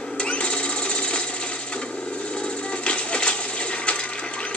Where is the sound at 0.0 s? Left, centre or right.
Left.